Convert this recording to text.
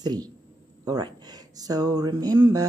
3. All right, so remember,